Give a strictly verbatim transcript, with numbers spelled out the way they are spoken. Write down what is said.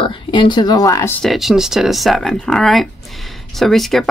Into the last stitch instead of seven. All right, so we skip